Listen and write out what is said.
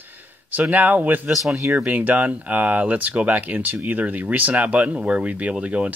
So now with this one here being done, let's go back into either the recent app button where we'd be able to go into